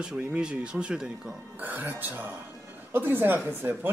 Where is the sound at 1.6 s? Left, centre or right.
Right.